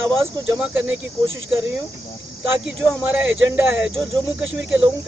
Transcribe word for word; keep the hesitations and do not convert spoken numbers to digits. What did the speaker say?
आवाज़ को जमा करने की कोशिश कर रही हूँ, ताकि जो हमारा एजेंडा है, जो जम्मू कश्मीर के लोगों।